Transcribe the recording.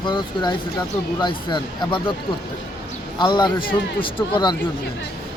খরচ করে আইছেন, এত দূর আইছেন আবাদত করতে, আল্লাহরে সন্তুষ্ট করার জন্য।